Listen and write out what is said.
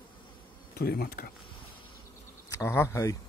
Tu je matka. Aha, hej.